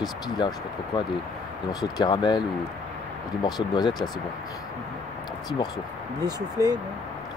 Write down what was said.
Crispy, là, je sais pas trop quoi, des morceaux de caramel ou des morceaux de noisettes, là, c'est bon. Un petit morceau. Blé soufflé, non?